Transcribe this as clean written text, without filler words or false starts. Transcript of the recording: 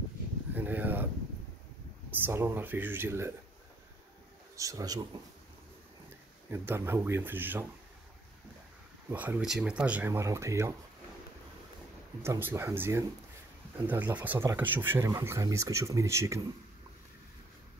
هنايا الصالون راه فيه جوج ديال الشراجم، الدار مهويه مفجه، واخا ال huitième étage، عمارة نقية، الدار مصلوحه مزيان. عندها هاد la façade راه كتشوف شارع محمد الخامس، كتشوف ميني تشيكن.